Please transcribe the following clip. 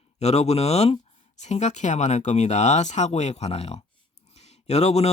여러분은 생각해야만 할 겁니다. 사고에 관하여. 여러분은.